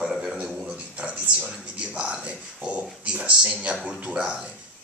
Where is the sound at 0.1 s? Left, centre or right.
Centre.